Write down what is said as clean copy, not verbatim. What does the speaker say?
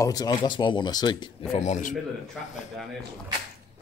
That's what I want to see, if I'm honest. In the middle of the track bed down here somewhere.